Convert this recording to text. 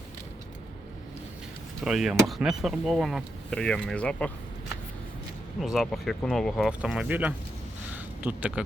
В проємах не фарбовано, приємний запах. Ну, запах як у нового автомобіля. Тут така.